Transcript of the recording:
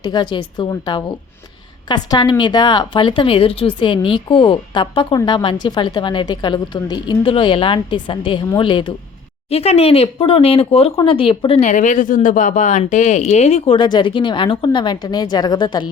గట్టిగా చేస్తూ ఉంటావు. కష్టాన్ని మీద ఫలితం ఎదురు చూసే నీకు తప్పకుండా మంచి ఫలితం అనేది కలుగుతుంది. ఇందులో ఎలాంటి సందేహమూ లేదు. ఇక నేను కోరుకున్నది ఎప్పుడు నెరవేరుతుందో బాబా అంటే ఏది కూడా జరిగిన అనుకున్న వెంటనే జరగదు తల్లి.